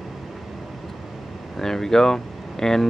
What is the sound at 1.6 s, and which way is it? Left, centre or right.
Speech, centre.